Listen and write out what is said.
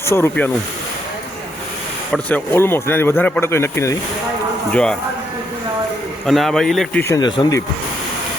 100 રૂપિયાનું પડશે ઓલમોસ્ટ, એનાથી વધારે પડે તો નક્કી નથી. જો આ, અને આ ભાઈ ઇલેક્ટ્રિશિયન છે સંદીપ.